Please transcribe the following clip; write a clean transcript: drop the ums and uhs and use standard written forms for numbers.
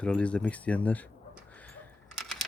Kralı izlemek isteyenler.